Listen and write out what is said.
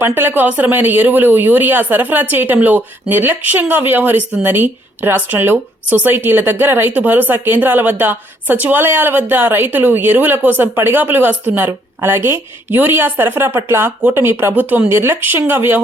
పంటలకు అవసరమైన ఎరువులు, యూరియా సరఫరా చేయటంలో నిర్లక్ష్యంగా వ్యవహరిస్తుందని, రాష్ట్రంలో సొసైటీల దగ్గర, రైతు భరోసా కేంద్రాల వద్ద, సచివాలయాల వద్ద రైతులు ఎరువుల కోసం పడిగాపులు కాస్తున్నారు. అలాగే యూరియా సరఫరా పట్ల కూటమి ప్రభుత్వం నిర్లక్ష్యంగా.